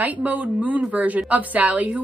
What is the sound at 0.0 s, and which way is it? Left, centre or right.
A woman's voice, right.